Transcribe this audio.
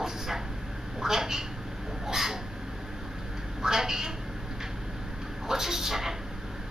У хеппі, у кушу. У хеппі. Хочеш чай?